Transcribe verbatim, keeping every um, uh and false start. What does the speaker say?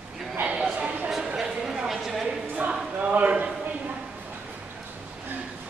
No.